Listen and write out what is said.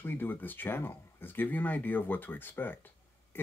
We do with this channel is give you an idea of what to expect.